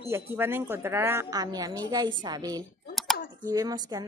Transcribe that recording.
Y aquí van a encontrar a mi amiga Isabel. Aquí vemos que anda.